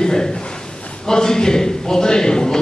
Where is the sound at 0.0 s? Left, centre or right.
Centre.